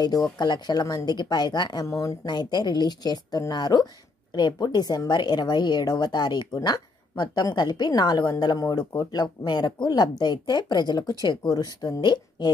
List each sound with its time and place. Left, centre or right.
0.0 s a woman's voice: left
1.9 s speech: left
2.2 s a woman's voice: left